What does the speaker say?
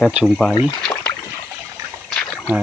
Kita jumpai. Nah,